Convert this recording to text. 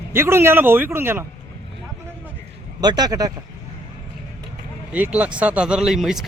इकडून घ्या ना भाऊ, इकडून घ्या ना. बरं, टाका टाका. 1,07,000ला ही म्हैस.